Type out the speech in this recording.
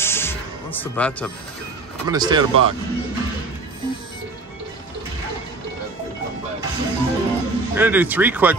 What's the bet to? I'm going to stay at $1. We're going to do 3 quick